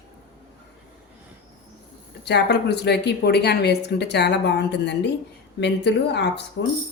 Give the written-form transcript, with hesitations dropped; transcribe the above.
చేపల పులుసులోకి పొడి కానీ వేసుకుంటే చాలా బాగుంటుందండి. మెంతులు హాఫ్ స్పూన్.